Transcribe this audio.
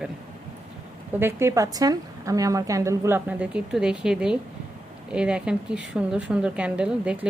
তো দেখতেই পাচ্ছেন, আমি আমার ক্যান্ডেলগুলো আপনাদেরকে একটু দেখিয়ে দিই। এই দেখেন কি সুন্দর সুন্দর ক্যান্ডেল, দেখলে।